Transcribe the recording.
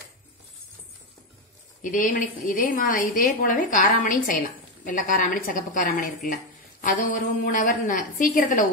இதே போலவே காராமணியும் செய்யலாம். வெள்ளை காராமணி, சிகப்பு காராமணி இருக்குல்ல, அதுவும் ஒரு 3 ஹவர் சீக்கிரத்துல.